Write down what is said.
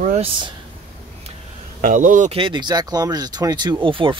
For us. Low locate, the exact kilometers is 22044.